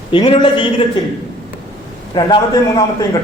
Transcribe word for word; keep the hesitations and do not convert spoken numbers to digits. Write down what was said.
ഇങ്ങനെയുള്ള ജീവിതത്തിൽ രണ്ടാമത്തെയും മൂന്നാമത്തെയും.